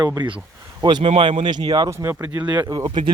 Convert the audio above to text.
Обріжу. Ось ми маємо нижній ярус, ми оприділяємо.